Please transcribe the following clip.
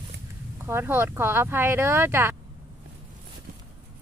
ขอโทษขออภัยเด้อจ้ะ